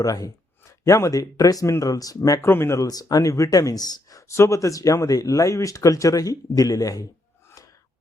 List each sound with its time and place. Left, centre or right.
0.0 s speech: left
0.9 s speech: left
2.4 s speech: left
2.8 s speech: left
4.3 s speech: left